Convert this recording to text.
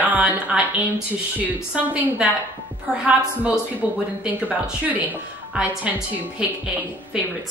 On, I aim to shoot something that perhaps most people wouldn't think about shooting. I tend to pick a favorite